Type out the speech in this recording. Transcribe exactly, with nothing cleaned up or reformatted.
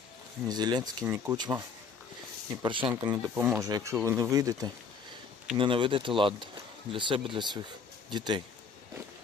Ні Зеленський, ні Кучма, ні Порошенко не допоможе, якщо ви не вийдете і не наведете лад для себе, для своїх дітей.